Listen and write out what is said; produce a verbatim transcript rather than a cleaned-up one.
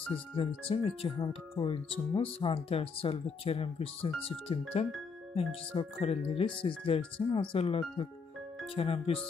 Sizler için iki harika oyuncumuz Hande Erçel ve Kerem Bürsin çiftinden en güzel kareleri sizler için hazırladık. Kerem Bürsin.